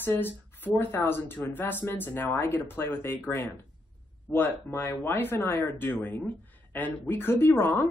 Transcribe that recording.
4,000 to investments, and now I get to play with 8 grand. What my wife and I are doing, and we could be wrong.